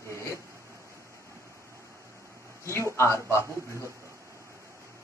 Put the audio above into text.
এর QR বাহু বৃহত্তর।